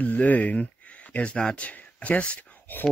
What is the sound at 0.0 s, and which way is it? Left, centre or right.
Speech, left.